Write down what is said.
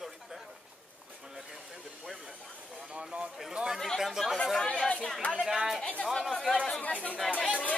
Ahorita con la gente de Puebla. No, no, Él lo está invitando a pasar. No nos quieras intimidar, no nos quieras intimidar.